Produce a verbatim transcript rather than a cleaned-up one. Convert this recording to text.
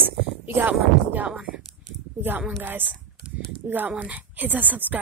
We got one. We got one. We got one, guys. We got one. Hit that subscribe.